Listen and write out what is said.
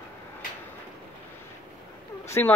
Seemed like